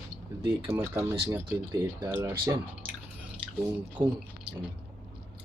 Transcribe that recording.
Hindi ka matamis nga $28 yan. Kungkong.